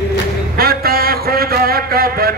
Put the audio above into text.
बता खुदा का।